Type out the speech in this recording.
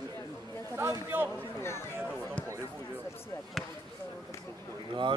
No.